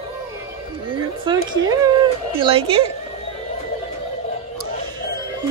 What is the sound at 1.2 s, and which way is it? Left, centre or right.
A woman's voice, centre.